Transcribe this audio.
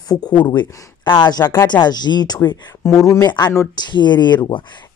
Fukurwe, zvakati hazviitwe, murume anoteererwa.